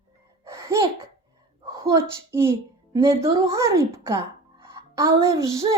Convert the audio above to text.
Хек, хоч і недорога рибка, але вже